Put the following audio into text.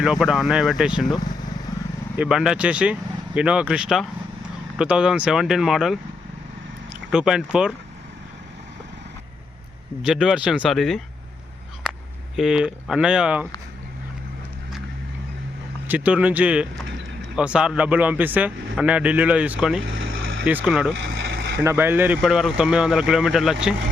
లోపల అన్నయ్య పెట్టేసిండు. ఈ బండి వచ్చేసి Innova Crysta 2017 model, 2.4 Z version sir ఇది. ఈ అన్నయ్య చిత్తూరు నుంచి ఒకసారి డబ్బులు పంపిస్తే అన్నయ్య ఢిల్లీలో తీసుకున్నాడు. నిన్న బయలుదేరి ఇప్పటి వరకు 900 కిలోమీటర్లు వచ్చి.